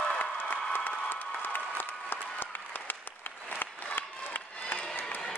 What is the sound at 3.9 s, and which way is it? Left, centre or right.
Crowd, left.